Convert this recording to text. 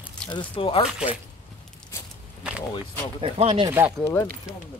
This little archway. Holy smoke. Here, come on in the back. Let me show them the